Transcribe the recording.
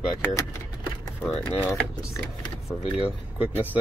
Back here for right now, just for video quickness.